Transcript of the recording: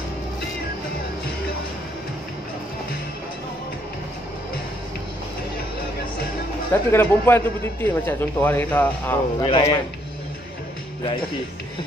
Tapi kalau perempuan tu betul-betul macam contoh lah dia kata, Oh, tak apa, man. VIP.